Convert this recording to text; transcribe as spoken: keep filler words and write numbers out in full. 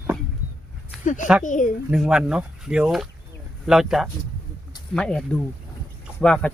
สักหนึ่งวันเนาะเดี๋ยว เราจะ มาแอบดู ว่าเขา